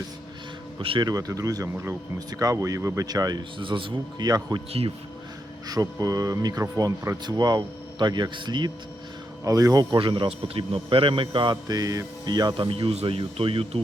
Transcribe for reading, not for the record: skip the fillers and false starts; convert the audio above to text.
Поширювати друзям, можливо, комусь цікаво, і вибачаюсь за звук. Я хотів, щоб мікрофон працював так, як слід, але його кожен раз потрібно перемикати. Я там юзаю то YouTube.